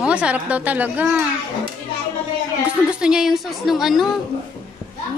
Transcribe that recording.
Oh, sarap daw talaga. Gusto-gusto niya yung sauce nung ano.